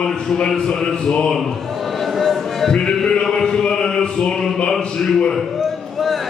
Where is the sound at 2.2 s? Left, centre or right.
Centre.